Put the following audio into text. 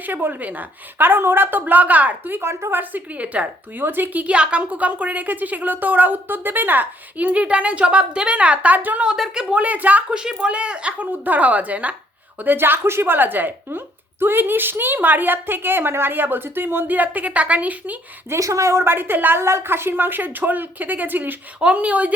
এসে বলবে না, কারণ ওরা তো ব্লগার, তুই কন্ট্রোভার্সি ক্রিয়েটার। তুইও যে কি কি আকাম কুকাম করে রেখেছিস সেগুলো তো ওরা উত্তর দেবে না, ইন রিটার্নে জবাব দেবে না। তার জন্য ওদেরকে বলে যা খুশি বলে এখন উদ্ধার হওয়া যায় না, ওদের যা খুশি বলা যায়। তুই নিসনি মারিয়ার থেকে, মানে মারিয়া বলছি, তুই মন্দিরার থেকে টাকা নিসনি? যেই সময় ওর বাড়িতে লাল লাল খাসির মাংসের ঝোল খেতে গেছিলিস, অমনি ওই।